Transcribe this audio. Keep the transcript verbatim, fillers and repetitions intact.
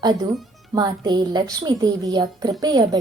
ಅದು ಮಾತೆ ಲಕ್ಷ್ಮೀ ದೇವಿಯ ಕೃಪೆಯ.